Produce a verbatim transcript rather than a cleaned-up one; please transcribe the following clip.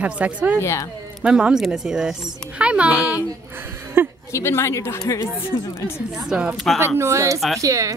Have sex with? Yeah. My mom's gonna see this. Hi, Mom. Keep in mind your daughter is. Stop. But Noor is pure.